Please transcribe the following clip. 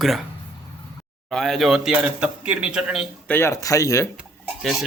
આ જો અત્યારે તપકીરની ચટણી તૈયાર થાય છે. કેસરી.